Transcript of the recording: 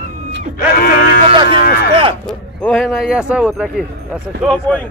Pega, você não me compra aqui uns quatro. Ô Renan, e essa outra aqui? Essa aqui. Dois boi.